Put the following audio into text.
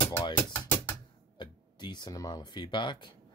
provides a decent amount of feedback.